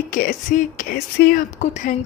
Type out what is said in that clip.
कैसे कैसे आपको thank.